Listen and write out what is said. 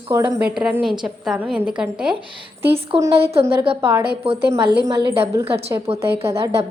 తీసుకోవడం బెటర్ అని నేను చెప్తాను. ఎందుకంటే తీసుకున్నది తొందరగా పాడైపోతే మళ్ళీ మళ్ళీ డబ్బులు ఖర్చు అయిపోతాయి కదా.